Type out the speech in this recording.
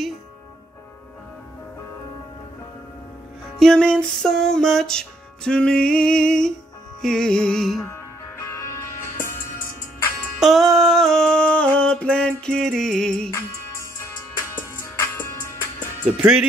You mean so much to me. Oh, Plant Kitty, the pretty.